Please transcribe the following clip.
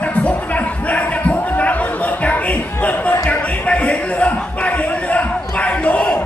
จะคุกขึ้นมาแรงจะคุกขึ้นมามืดๆอย่างนี้มืดๆอย่างนี้ไม่เห็นเรือไม่เห็นเรือไม่รู้